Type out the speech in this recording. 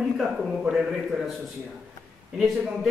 Públicas como por el resto de la sociedad. En ese contexto,